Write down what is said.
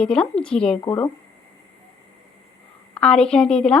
দিলাম জিরের গুঁড়ো। আর এখানে দিয়ে দিলাম।